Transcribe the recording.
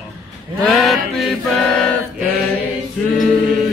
Happy birthday to